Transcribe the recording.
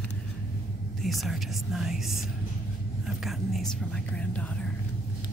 These are just nice. I've gotten these for my granddaughter.